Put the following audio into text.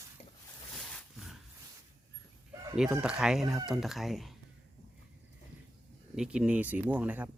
นี่ต้นตะไคร้นะครับ ต้นตะไคร้ นี่กินนีสีม่วงนะครับ